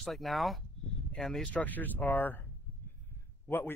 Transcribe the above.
Like now, and these structures are what we